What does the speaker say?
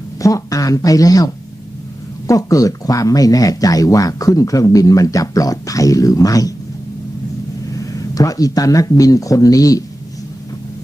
เพราะอ่านไปแล้ว ก็เกิดความไม่แน่ใจว่าขึ้นเครื่องบินมันจะปลอดภัยหรือไม่ เพราะอีตานักบินคนนี้